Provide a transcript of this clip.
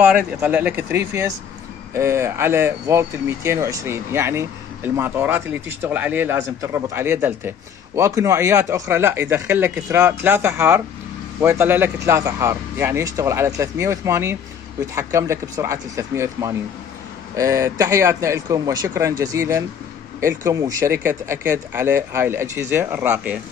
بارد يطلع لك 3 phase على فولت ال 220، يعني الماطورات اللي تشتغل عليه لازم تربط عليه دلتا. واكو نوعيات أخرى لا، يدخل لك 3 حار ويطلع لك 3 حار، يعني يشتغل على 380 ويتحكم لك بسرعة 380. تحياتنا لكم وشكرا جزيلا لكم وشركة أكد على هاي الأجهزة الراقية.